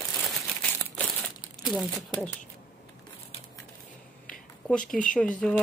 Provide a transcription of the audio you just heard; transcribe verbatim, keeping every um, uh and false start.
Лента Фреш. Кошке еще взяла.